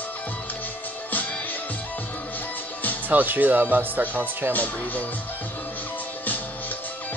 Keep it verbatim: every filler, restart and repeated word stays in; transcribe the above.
It's hella true though, I'm about to start concentrating on my breathing.